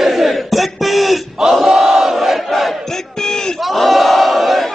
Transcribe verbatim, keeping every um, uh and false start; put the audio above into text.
Tekbir! Allahu Ekber! Tekbir! Allahu.